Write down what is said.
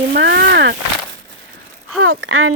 มาก 6 อัน